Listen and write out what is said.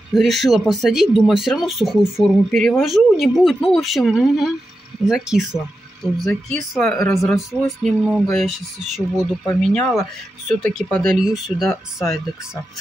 Решила посадить, думаю, все равно в сухую форму перевожу, не будет. Ну, в общем, угу, закисло. Тут закисло, разрослось немного. Я сейчас еще воду поменяла. Все-таки подолью сюда сайдекса.